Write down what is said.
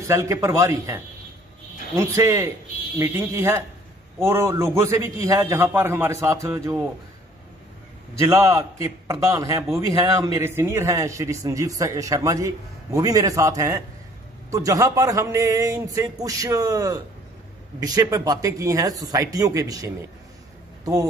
Cell के प्रभारी हैं, उनसे मीटिंग की है और लोगों से भी की है। जहां पर हमारे साथ जो जिला के प्रधान हैं वो भी हैं, मेरे सीनियर हैं श्री संजीव शर्मा जी, वो भी मेरे साथ हैं। तो जहां पर हमने इनसे कुछ विषय पर बातें की हैं सोसाइटियों के विषय में, तो।